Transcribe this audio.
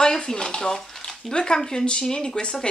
Poi ho finito due campioncini di questo che è